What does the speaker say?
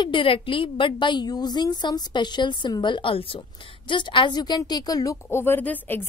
Directly, but by using some special symbol also. Just as you can take a look over this.